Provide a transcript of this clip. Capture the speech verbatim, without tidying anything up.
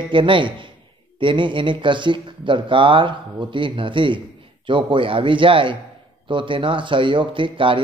કે નહીં તેની એની કશી દરકાર હોતી નથી. જો કોઈ આવી જાય તો તેના સહયોગથી કાર્ય.